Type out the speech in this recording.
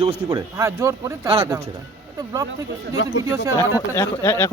জবরদস্তি করে? হ্যাঁ, জোর করে। কারা করছে এরা? তো ব্লক থেকে, যেহেতু বিডিও স্যার। এখন।